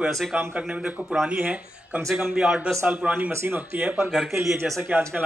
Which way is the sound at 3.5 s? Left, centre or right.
Right.